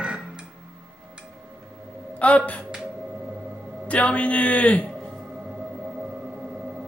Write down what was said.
Hop! Terminé!